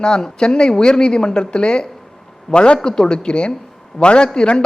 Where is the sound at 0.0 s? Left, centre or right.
Left.